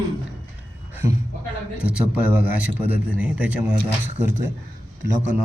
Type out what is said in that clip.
तर चप्पल बघा अशा पद्धतीने, त्याच्यामुळे तो असं करतोय. तर लोकांना.